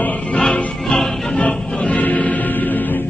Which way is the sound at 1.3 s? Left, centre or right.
Left.